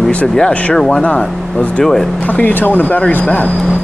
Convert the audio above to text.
He said, yeah, sure, why not? Let's do it. How can you tell when the battery's bad?